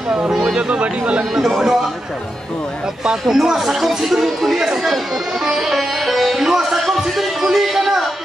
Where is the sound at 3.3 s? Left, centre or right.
Centre.